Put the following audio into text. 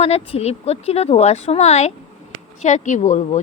মানে স্লিপ করছিল ধোয়ার সময়, সে আর কি বলবো।